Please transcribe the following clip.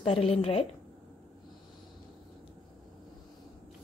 Perylene Red.